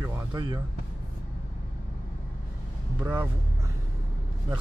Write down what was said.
عادية. برافو.